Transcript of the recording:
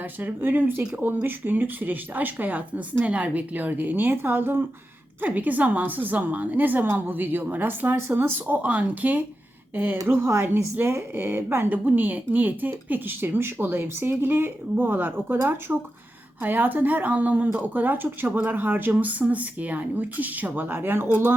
Arkadaşlarım, önümüzdeki 15 günlük süreçte aşk hayatınızı neler bekliyor diye niyet aldım. Tabii ki zamansız zamanı. Ne zaman bu videoma rastlarsanız o anki ruh halinizle ben de bu niyeti pekiştirmiş olayım. Sevgili boğalar, o kadar çok hayatın her anlamında o kadar çok çabalar harcamışsınız ki yani müthiş çabalar. Yani olağan.